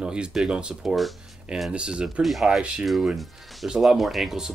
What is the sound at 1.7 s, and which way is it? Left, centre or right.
Speech, right.